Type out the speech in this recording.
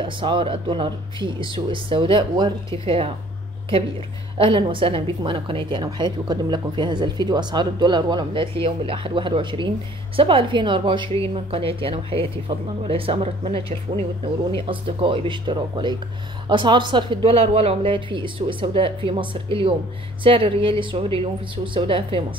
أسعار الدولار في السوق السوداء وارتفاع كبير. أهلا وسهلا بكم، أنا قناتي أنا وحياتي، أقدم لكم في هذا الفيديو أسعار الدولار والعملات ليوم الأحد 21/7/2024 من قناتي أنا وحياتي. فضلا وليس أمر، أتمنى تشرفوني وتنوروني أصدقائي باشتراك ولايك. أسعار صرف الدولار والعملات في السوق السوداء في مصر اليوم: سعر الريال السعودي اليوم في السوق السوداء في مصر.